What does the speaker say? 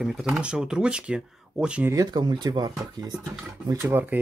Потому что отрочки очень редко в мультиварках есть. Мультиварка.